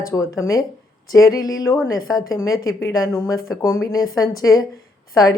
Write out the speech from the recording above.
જુઓ તમે, ઝેરી લીલો અને સાથે મેથી પીળાનું મસ્ત કોમ્બિનેશન છે. સાડી.